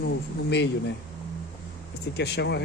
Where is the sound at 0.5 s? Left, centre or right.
Left.